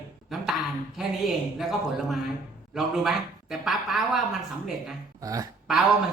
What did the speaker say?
น้ำตาลแค่นี้เองแล้วก็ผลไม้ ลองดูไหมแต่ป้าว่ามันสำเร็จนะ อ่ะ ป้าว่ามัน